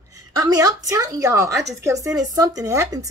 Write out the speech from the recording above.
I mean, I'm telling y'all, I just kept saying it, something happened to